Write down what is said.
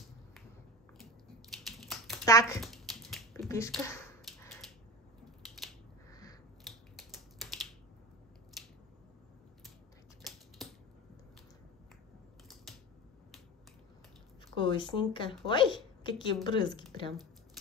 Так, пипишка. Вкусненько. Ой, какие брызги прям.